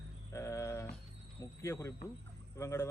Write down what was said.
முக்கிய குறிப்பு, இவங்களோட.